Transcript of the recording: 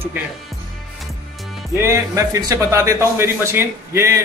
चुके हैं। ये मैं फिर से बता देता हूँ, मेरी मशीन ये।